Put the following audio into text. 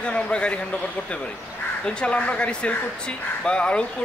যেন আমরা গাড়ি হ্যান্ড ওভার করতে পারি। তো ইনশাল্লাহ আমরা গাড়ি সেল করছি বা আরও।